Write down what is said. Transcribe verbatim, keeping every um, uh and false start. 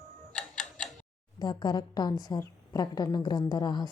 The correct answer ప్రకటన గ్రంథ రహస్యం.